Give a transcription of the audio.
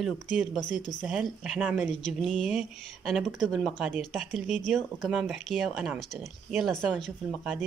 حلو كتير بسيط وسهل. رح نعمل الجبنية. أنا بكتب المقادير تحت الفيديو وكمان بحكيها وأنا عم اشتغل. يلا سوا نشوف المقادير.